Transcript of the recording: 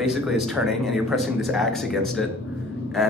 Basically is turning, and you're pressing this axe against it. And